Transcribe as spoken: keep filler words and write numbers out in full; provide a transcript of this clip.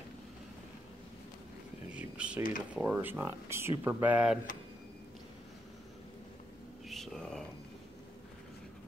As you can see, the floor is not super bad. So.